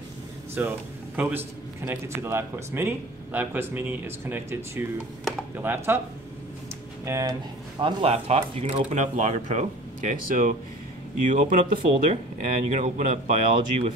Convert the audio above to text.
So probe is connected to the LabQuest Mini. LabQuest Mini is connected to the laptop. And on the laptop, you can open up LoggerPro. Okay, so you open up the folder and you're gonna open up biology with